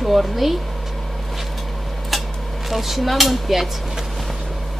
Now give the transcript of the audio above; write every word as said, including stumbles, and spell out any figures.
Черный. Толщина ноль пять.